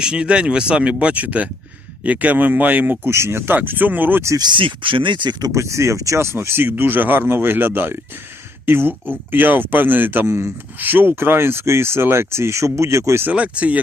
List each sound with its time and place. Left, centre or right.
0.0 s speech: centre
4.4 s speech: right
5.5 s speech: right
13.2 s speech: centre